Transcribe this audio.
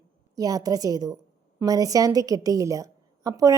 യാത്ര ചെയ്തു. മനഃശാന്തി കിട്ടിയില്ല. അപ്പോഴാണ്.